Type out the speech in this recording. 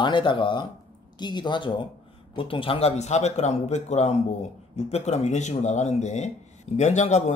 안에다가 끼기도 하죠. 보통 장갑이 400g, 500g, 뭐 600g 이런 식으로 나가는데, 면장갑은